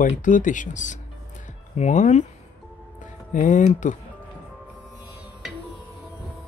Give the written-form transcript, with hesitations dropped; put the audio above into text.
By two rotations. 1 and 2.